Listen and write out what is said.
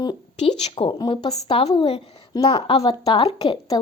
Пічку ми поставили на аватарки.